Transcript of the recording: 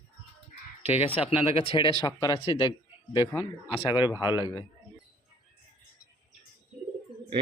ঠিক আছে, আপনাদেরকে ছেড়ে শখ করাচ্ছি, দেখুন, আশা করি ভালো লাগবে।